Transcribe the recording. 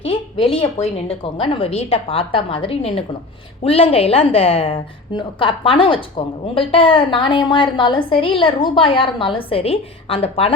வெளியே போய் நின்றுக்கோங்க. நம்ம வீட்டை பார்த்த மாதிரி நின்றுக்கணும். உள்ளங்கையில் அந்த பணம் வச்சுக்கோங்க. உங்கள்கிட்ட நாணயமாக இருந்தாலும் சரி, இல்லை ரூபாயாக இருந்தாலும் சரி, அந்த பணம்.